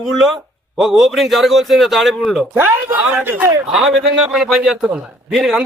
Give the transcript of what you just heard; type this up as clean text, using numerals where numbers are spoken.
ఊళ్ళో ఒక ఓపెనింగ్ జరగవలసిందే తాడేపల్లిలో. ఆ విధంగా మనం పనిచేస్తున్నాం. దీనికి.